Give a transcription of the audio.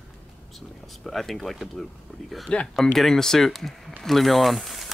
Something else, but I think like the blue would be good. Yeah. I'm getting the suit. Leave me alone.